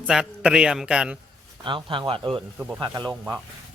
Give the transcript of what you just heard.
จัดเตรียมกัน เอ้า ทางวัดเอิ้นคือบ่พากันลงบ่?